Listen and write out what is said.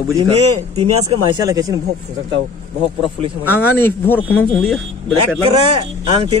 Tini aske maisa lai kaisa bohok phungjak tao. Bohok pura phuli thangmani. Ang ani bohok phunang phungliya. Belai petla. Ekkere ang tini.